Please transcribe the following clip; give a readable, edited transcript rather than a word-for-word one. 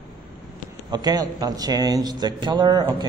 Okay, I'll change the color. Okay.